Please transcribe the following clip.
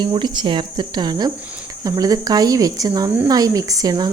കൂടി ചേർത്തിട്ടാണ് നമ്മളിത് കൈ വെച്ച് നന്നായി മിക്സ് ചെയ്യണം.